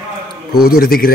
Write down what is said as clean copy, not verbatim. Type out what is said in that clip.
Cu odore di.